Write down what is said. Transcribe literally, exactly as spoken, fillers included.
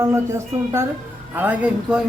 చేస్తూ ఉంటారు. అలాగే ఇంకో.